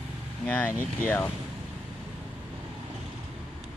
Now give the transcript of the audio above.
ง่ายนิดเดียว